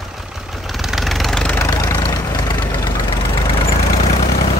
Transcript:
(no speech)